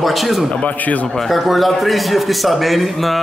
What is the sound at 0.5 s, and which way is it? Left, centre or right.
Speech, left.